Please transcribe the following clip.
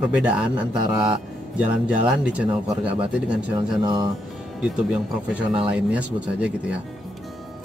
Perbedaan antara jalan-jalan di channel Keluarga Abati dengan channel-channel YouTube yang profesional lainnya, sebut saja gitu ya.